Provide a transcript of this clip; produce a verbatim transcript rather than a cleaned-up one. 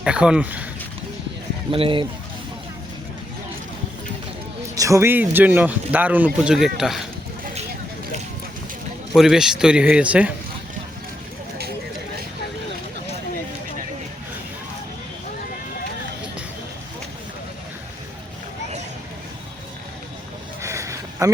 এখন মানে ছবির জন্য দারুণ উপযোগী একটা পরিবেশ তৈরি হয়েছে। আমি।